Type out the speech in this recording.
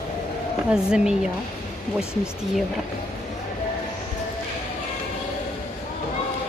Змея 80 евро.